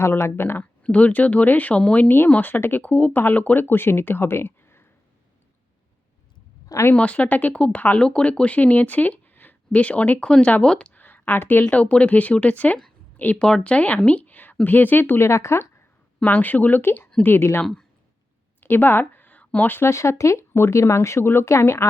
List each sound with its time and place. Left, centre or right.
0.0 s speech: left
0.6 s speech: centre
2.0 s speech: left
6.9 s speech: centre
10.9 s a sound: left
11.6 s speech: centre; by 15.6 s left
16.2 s speech: left
18.6 s speech: left